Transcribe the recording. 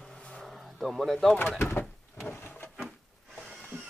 Tommonen, tommonen.